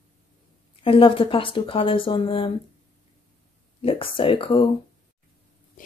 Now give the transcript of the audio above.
I love the pastel colours on them. Looks so cool.